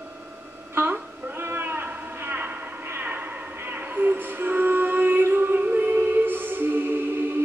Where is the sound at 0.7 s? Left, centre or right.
Right.